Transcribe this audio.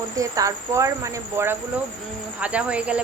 মধ্যে। তারপর মানে বড়াগুলো ভাজা হয়ে গেলে।